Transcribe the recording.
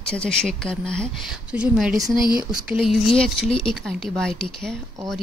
अच्छे से शेक करना है। तो जो मेडिसिन है ये उसके लिए, ये एक्चुअली एक एंटीबायोटिक है और।